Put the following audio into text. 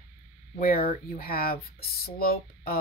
where you have slope